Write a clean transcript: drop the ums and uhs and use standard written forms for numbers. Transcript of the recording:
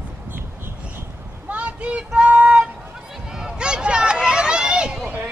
Come on, defense! Good job, Haley!